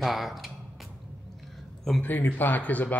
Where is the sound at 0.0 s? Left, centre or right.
Centre.